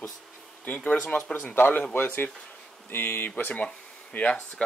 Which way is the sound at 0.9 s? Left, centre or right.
Centre.